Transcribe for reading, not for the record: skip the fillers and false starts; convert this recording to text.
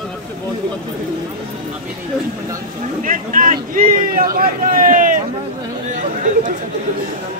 नेताजी अमर रहे।